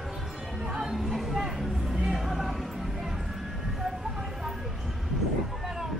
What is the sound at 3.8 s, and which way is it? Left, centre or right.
Vehicle, centre.